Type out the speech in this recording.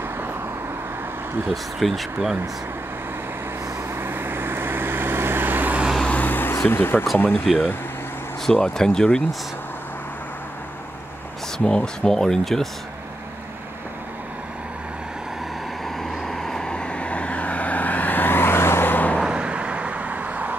These are strange plants. Seems to be quite common here. So are tangerines, small, small oranges.